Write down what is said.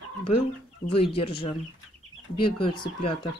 был выдержан. Бегают цыплята.